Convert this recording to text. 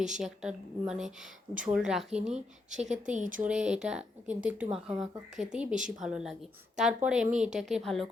বেশি একটা মানে ঝোল রাখিনি, সেক্ষেত্রে ইঁচড়ে এটা কিন্তু একটু মাখা মাখা খেতেই বেশি ভালো লাগে। তারপরে আমি এটাকে ভালো।